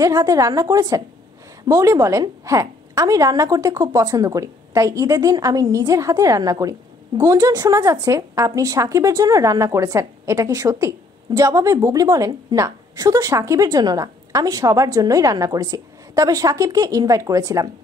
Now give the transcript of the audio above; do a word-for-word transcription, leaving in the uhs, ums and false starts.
হাতে রান্না করেছেন? বুবলি বলেন, হ্যাঁ, আমি রান্না করতে খুব পছন্দ করি, তাই ঈদের দিন আমি নিজের হাতে রান্না করি। গুঞ্জন শোনা যাচ্ছে আপনি সাকিবের জন্য রান্না করেছেন, এটা কি সত্যি? জবাবে বুবলি বলেন, না, শুধু সাকিবের জন্য না, আমি সবার জন্যই রান্না করেছি, তবে সাকিবকে ইনভাইট করেছিলাম।